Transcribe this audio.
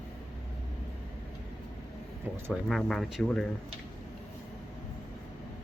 โอ้สวยมากบางชิ้วเลย